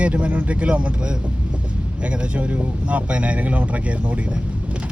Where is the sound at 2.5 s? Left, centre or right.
Right.